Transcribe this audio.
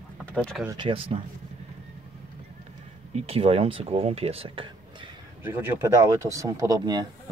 Apteczka rzecz jasna. I kiwający głową piesek. Jeżeli chodzi o pedały, to są podobnie.